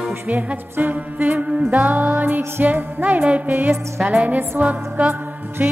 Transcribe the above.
Uśmiechać przy tym do nich się najlepiej jest szalenie słodko.